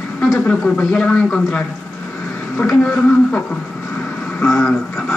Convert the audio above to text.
No te preocupes, ya la van a encontrar. ¿Por qué no duermes un poco? Marta.